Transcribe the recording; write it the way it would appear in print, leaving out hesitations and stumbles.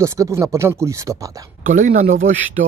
Do sklepów na początku listopada. Kolejna nowość to